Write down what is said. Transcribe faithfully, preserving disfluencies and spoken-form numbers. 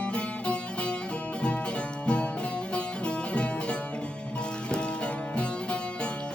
(no speech)